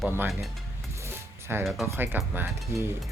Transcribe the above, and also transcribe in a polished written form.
ประมาณเนี้ย ใช่แล้วก็ค่อยกลับมาที่